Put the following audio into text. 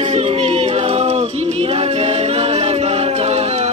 Y mira qué mala pata.